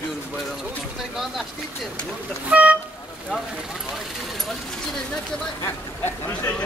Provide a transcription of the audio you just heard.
Çavuş bunları kanı açtıydı.